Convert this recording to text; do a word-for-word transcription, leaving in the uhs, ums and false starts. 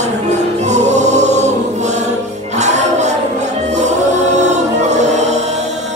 Run over. I wanna run over.